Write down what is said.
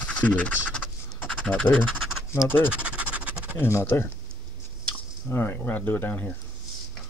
Felix. Not there. Not there. And not there. All right, we're going to do it down here.